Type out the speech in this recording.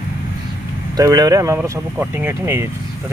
ତ ଏଇଭଳି ଭାବରେ ଆମେ ଆମର ସବୁ କଟିଂ ଏଠି ନେଇଯାଇଛୁ। ତ।